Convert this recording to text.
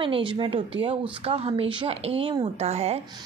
Management होती है उसका हमेशा एम होता है।